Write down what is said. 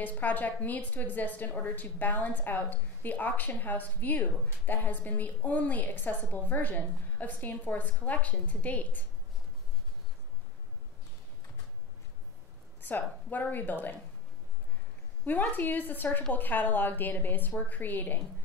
Project needs to exist in order to balance out the auction house view that has been the only accessible version of Stainforth's collection to date. So, what are we building? We want to use the searchable catalog database we're creating